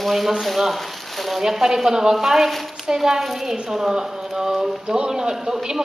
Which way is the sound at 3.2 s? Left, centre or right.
Centre.